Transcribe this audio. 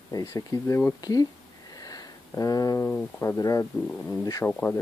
É isso aqui deu aqui. Quadrado, vamos deixar o quadrado.